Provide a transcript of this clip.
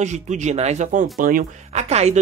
Longitudinais acompanham a caída.